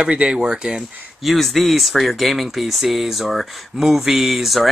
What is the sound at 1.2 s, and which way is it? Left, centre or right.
Speech, centre.